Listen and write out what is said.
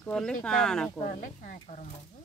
କଲେ କାଣା କରବ? କାଁ କରମୁ?